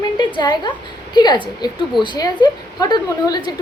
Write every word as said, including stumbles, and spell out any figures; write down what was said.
জায়গা, ঠিক আছে, একটু বসে আছি, হঠাৎ মনে হলো যে একটু।